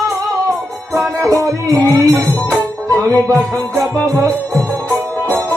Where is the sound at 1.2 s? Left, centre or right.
Right.